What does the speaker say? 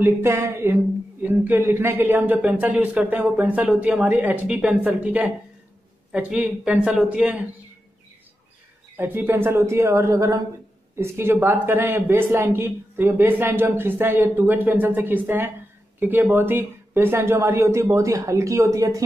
लिखते हैं, इनके लिखने के लिए हम जो पेंसिल यूज़ करते हैं वो पेंसिल होती है हमारी HB pencil, ठीक है, HB pencil होती है, HB pencil होती है। और अगर हम इसकी जो बात करें ये बेस लाइन की, तो ये बेस लाइन जो हम खींचते हैं ये 2H pencil से खींचते हैं, क्योंकि ये बहुत ही बेस लाइन जो हमारी होती है बहुत ही हल्की होती है।